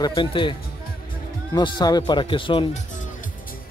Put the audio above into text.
Repente no sabe para qué son.